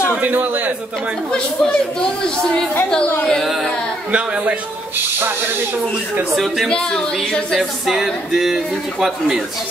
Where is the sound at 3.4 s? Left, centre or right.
Centre.